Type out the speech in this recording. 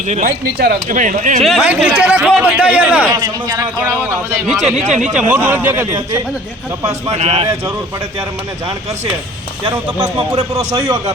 Mike નીચે રાખજો. Mike નીચે રાખો બધા યાર. નીચે નીચે નીચે, મોઢું નથી દેખાતું. તપાસમાં જ્યારે જરૂર પડે ત્યારે મને જાણ કરશે, ત્યારે હું તપાસમાં પૂરેપૂરો સહયોગ.